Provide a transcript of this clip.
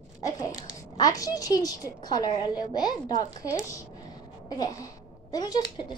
Okay, I actually changed the color a little bit, darkish. Okay, let me just put this.